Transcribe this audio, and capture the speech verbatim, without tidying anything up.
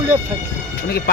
থাকে। উনি কি?